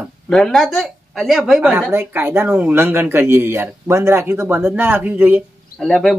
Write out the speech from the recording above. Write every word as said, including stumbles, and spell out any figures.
દંડા તો અલ્યા ભાઈ બધા આપણે કાયદાનું ઉલ્લંઘન કરીએ યાર. બંધ રાખ્યું તો બંધ જ ના રાખવું જોઈએ. અલ્યા ભાઈ.